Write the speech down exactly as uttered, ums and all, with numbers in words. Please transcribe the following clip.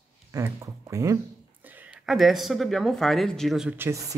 Ecco qui. Adesso dobbiamo fare il giro successivo.